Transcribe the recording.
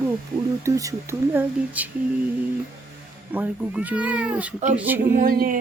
બપોરો તો સૂતો લાગે છે. મારે ગુગુ જો સૂતી છે.